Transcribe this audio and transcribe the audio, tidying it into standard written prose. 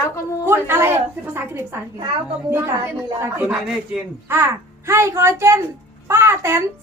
คุณอะไรภาษาอังกฤษภาษาอังกฤษ เท้ากระมู นี่ค่ะภาษาอังกฤษ คุณเนเน่จิน ให้คอลลาเจนป้าแตน